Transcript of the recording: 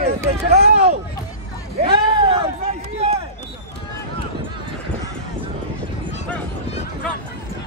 Let's go! Yeah! Nice catch!